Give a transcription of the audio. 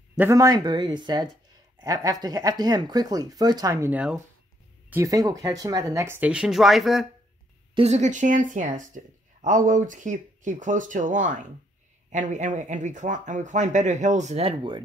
Never mind, Bertie, they said. After him, quickly, third time, you know. Do you think we'll catch him at the next station, driver? There's a good chance, he answered. Our roads keep close to the line, and we climb better hills than Edward.